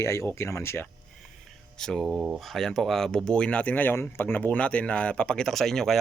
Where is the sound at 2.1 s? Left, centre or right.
Right.